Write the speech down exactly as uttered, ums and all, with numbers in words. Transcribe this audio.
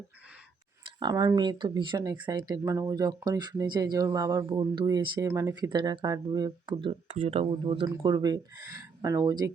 আমার মেয়ে তো ভীষণ এক্সাইটেড, মানে ও যখনই শুনেছে যে ওর বাবার বন্ধু এসে মানে ফিতাটা কাটবে, পুজোটা উদ্বোধন করবে, মানে ও যে।